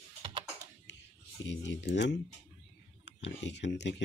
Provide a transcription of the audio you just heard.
এ দিয়ে দিলাম। আর এখান থেকে।